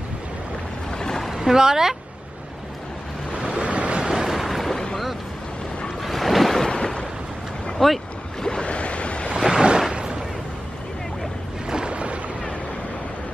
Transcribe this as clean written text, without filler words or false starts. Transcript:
Hur var det? Oj.